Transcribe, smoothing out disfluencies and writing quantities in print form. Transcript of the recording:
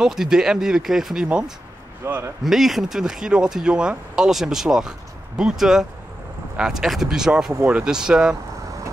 Nog die DM die we kregen van iemand. Bizar, hè? 29 kilo had die jongen. Alles in beslag. Boete. Ja, het is echt te bizar voor woorden. Dus.